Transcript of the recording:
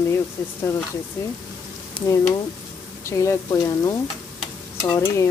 ఒక సిస్టర్ వచ్చేసి, నేను చేయలేకపోయాను, సారీ.